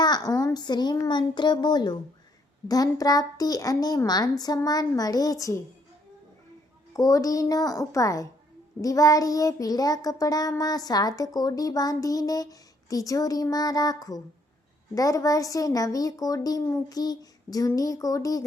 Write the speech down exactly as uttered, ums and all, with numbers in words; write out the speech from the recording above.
ઓમ શ્રીમ મંત્ર બોલો. ધન પ્રાપ્તિ અને માન સન્માન મળે છે. કોડીનો ઉપાય: દિવાળીએ પીળા કપડામાં સાત કોડી બાંધીને તિજોરીમાં રાખો. દર વર્ષે નવી કોડી મૂકી જૂની કોડી.